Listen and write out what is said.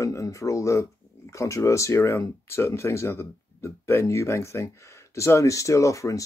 And for all the controversy around certain things, you know, the Benn Eubank thing, DAZN is still offering